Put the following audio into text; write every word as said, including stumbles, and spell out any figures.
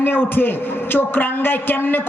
উঠে চোখ রাঙ্গায় কেমনে?